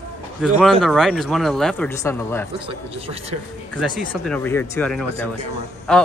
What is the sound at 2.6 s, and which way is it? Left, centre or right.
Speech, centre.